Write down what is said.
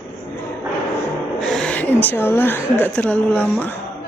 Insya Allah nggak terlalu lama.